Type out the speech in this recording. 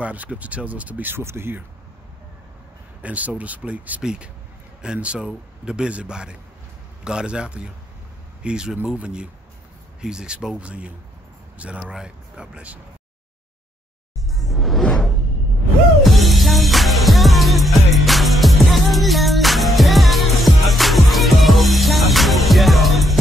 Why the scripture tells us to be swift to hear and so to speak, and so the busybody. God is after you. He's removing you. He's exposing you. Is that all right? God bless you.